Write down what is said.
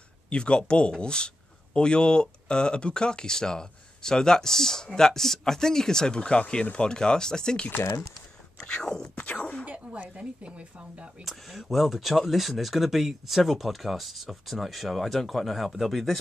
You've got balls, or you're a bukkake star. So that's. I think you can say bukkake in a podcast. I think you can. You can get away with anything we've found out recently. Well, listen, there's going to be several podcasts of tonight's show. I don't quite know how, but there'll be this.